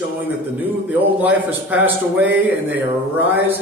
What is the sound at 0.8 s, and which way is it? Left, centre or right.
A man's voice, centre.